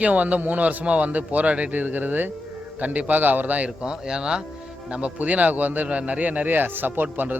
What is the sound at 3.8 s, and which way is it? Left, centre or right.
A man's voice, centre.